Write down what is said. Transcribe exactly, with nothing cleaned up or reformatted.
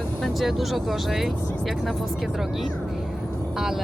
Będzie dużo gorzej, jak na włoskie drogi, ale.